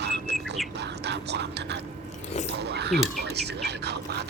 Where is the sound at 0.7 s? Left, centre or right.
Right.